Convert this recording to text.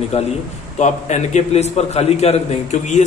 निकालिए। तो आप n के प्लेस पर खाली क्या रख देंगे, क्योंकि ये